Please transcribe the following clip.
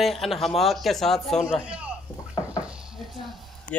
इनहमाक के साथ सुन रहा।